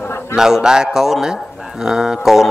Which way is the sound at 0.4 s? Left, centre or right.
Centre.